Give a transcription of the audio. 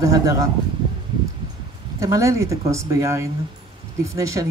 והדרה. תמלא לי את הכוס ביין, לפני שאני